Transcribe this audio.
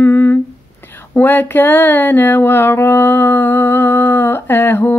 وكان وراءهم.